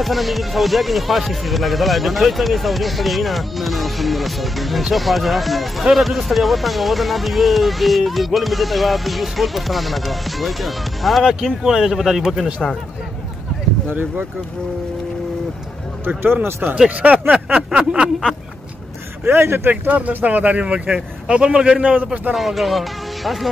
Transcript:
څنګه چې سعودیا کې خوښ شي لګېدل، د دوی څنګه سعودي ستړي وینا؟ نه نه، الحمدلله سعودي. ان شاء الله. خیر، چې ستړي وته نو وته نه دی د ګول مې ته یو یوسفول پښتنه نه کو. وای کیا؟ هغه کیم کو نه چې په دریبه کې نشته. دریبه کې خو ټریکټر نشته. ټریکټر نه. یا چې ټریکټر نشته په دریبه کې. او بل ملګری نه وځ پښتنه وکړه.